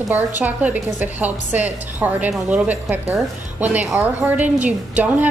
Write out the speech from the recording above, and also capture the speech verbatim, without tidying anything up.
The bar chocolate because it helps it harden a little bit quicker. When they are hardened, you don't have